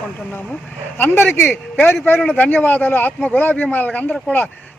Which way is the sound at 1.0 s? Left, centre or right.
Left.